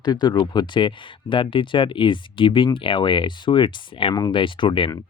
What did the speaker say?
রূপ হচ্ছে, The teacher is giving away sweets among the student.